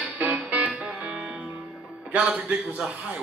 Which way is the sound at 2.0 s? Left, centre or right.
Right.